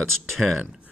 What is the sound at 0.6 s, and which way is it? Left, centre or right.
Speech, centre.